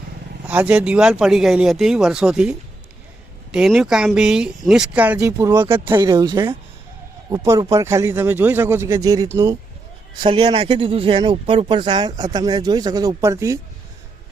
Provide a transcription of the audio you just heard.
આજે દિવાલ પડી ગયેલી હતી વર્ષોથી, તેનું કામ બી નિષ્કાળજીપૂર્વક જ થઈ રહ્યું છે. ઉપર ઉપર ખાલી તમે જોઈ શકો છો કે જે રીતનું સલિયા નાખી દીધું છે અને ઉપર ઉપર તમે જોઈ શકો છો ઉપરથી.